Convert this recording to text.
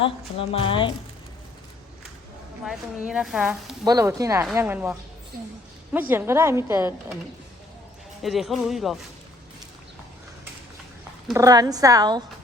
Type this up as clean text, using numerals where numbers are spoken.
ผลไม้ ผลไม้ตรงนี้นะคะเบอร์ระเบิดที่ไหนยังมันวะ ไม่เขียนก็ได้มีแต่ เดี๋ยวๆเขารู้อยู่หรอก ร้านสาว